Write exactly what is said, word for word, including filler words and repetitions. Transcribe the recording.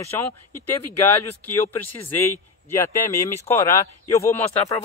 No chão e teve galhos que eu precisei de até mesmo escorar e eu vou mostrar para